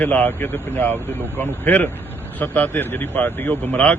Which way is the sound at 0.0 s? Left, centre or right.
Left.